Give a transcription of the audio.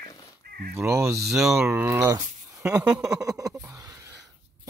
Brozil.